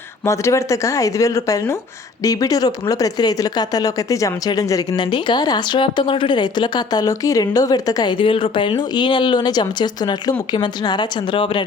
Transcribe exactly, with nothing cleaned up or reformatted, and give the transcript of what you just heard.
మొదటి విడతగా ఐదు వేల రూపాయలను డీబీటీ రూపంలో ప్రతి రైతుల ఖాతాలోకి అయితే జమ చేయడం జరిగిందండి. ఇక రాష్ట్ర వ్యాప్తంగా ఉన్నటువంటి రైతుల ఖాతాలోకి రెండో విడతగా ఐదు వేల రూపాయలను ఈ నెలలోనే జమ చేస్తున్నట్లు ముఖ్యమంత్రి నారా చంద్రబాబు నాయుడు.